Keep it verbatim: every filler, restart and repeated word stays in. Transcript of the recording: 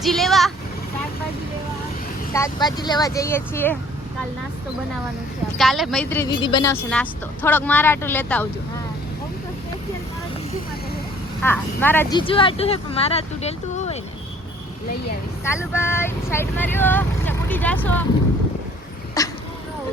લેવા. શાકભાજી લેવા. શાકભાજી લેવા જઈએ છીએ. કાલ નાસ્તો બનાવવાનો છે. કાલે મૈત્રી દીદી બનાવશે નાસ્તો. થોડોક મારા આટું લેતા આવજો. હા, આમ તો સ્પેશિયલ મારા જીજુ માટે છે. હા, મારા જીજુ આટું હે, પણ મારા આટું લેતું હોય ને. લઈ આવીશ. કાલુભાઈ, સાઈડમાં રહ્યો, ઉડી જાશો.